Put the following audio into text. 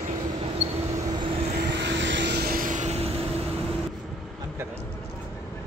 Ankara.